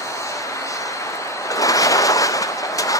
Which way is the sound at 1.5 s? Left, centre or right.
Left.